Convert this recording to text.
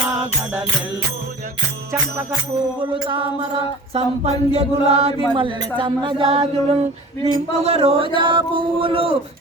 గడనెల్ చంపక పువ్వులు తామర సంపంజ గులాబీ మల్లె సన్నజాజులు నింపుగ రోజా పువ్వులు.